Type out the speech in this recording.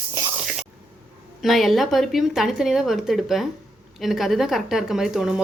நான் எல்லா பருப்பையும் தனித்தனியாக தான் வறுத்தெடுப்பேன். எனக்கு அதுதான் கரெக்டாக இருக்க மாதிரி தோணும்.